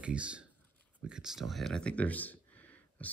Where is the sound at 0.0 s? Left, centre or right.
Centre.